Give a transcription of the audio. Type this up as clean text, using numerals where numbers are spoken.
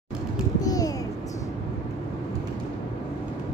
There.